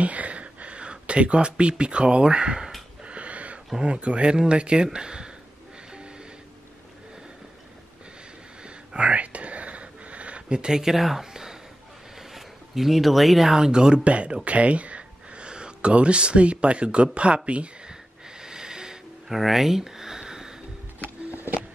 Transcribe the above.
Take off beepy collar. Oh, go ahead and lick it. All right. Let me take it out. You need to lay down and go to bed, okay? Go to sleep like a good puppy. All right?